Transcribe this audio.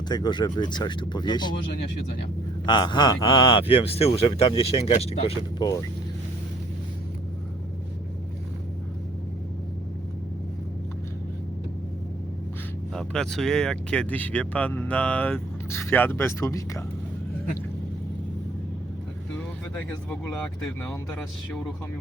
Tego, żeby coś tu Do powiesić. położenia siedzenia. Aha, a wiem, z tyłu, żeby tam nie sięgać, tylko Tak. żeby położyć. A pracuję jak kiedyś, wie pan, na Fiat bez tłumika. Tak, tu wydech jest w ogóle aktywny. On teraz się uruchomił.